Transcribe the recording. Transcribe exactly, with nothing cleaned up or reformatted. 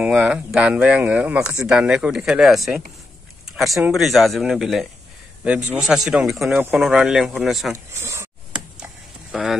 नङा, दानबाय आङो माखासे दाननायखौ देखायलायासै। हारसिं बोरै जाजोबनो बेलाय। बे बिब' सासे दं, बेखौनो फन हरनानै लेंहरनोसां।